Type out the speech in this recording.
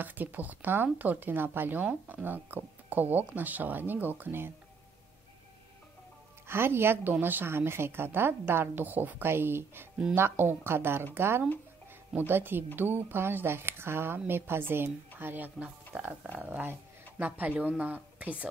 Вақти пухтан торти Наполеон ковок нашавад. Нигоҳ кунед. Ҳар як донаша ҳамихе карда дар духовкаи на он қадар гарм муддати 2-5 дақиқа мепазем. Ҳар як Наполеона.